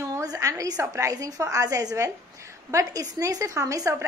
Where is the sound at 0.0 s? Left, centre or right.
Right.